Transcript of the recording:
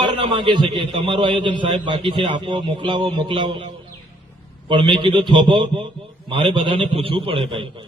ના માંગે છે કે તમારું આયોજન સાહેબ બાકી છે, આપો, મોકલાવો મોકલાવો. પણ મેં કીધું થોભો, મારે બધાને પૂછવું પડે ભાઈ.